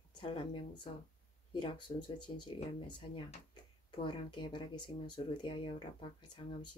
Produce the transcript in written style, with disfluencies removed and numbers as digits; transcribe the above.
찬란명서 희락 순수 진실 열매 사냥 부활함께 해바라기 생명수 루디아 여우라파 장암신.